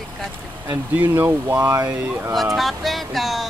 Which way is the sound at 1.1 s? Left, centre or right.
Right.